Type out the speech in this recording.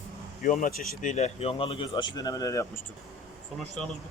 Yomra çeşidiyle yongalı göz aşı denemeleri yapmıştık. Sonuçlarımız bu.